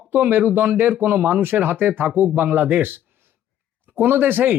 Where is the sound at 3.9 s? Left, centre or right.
Right.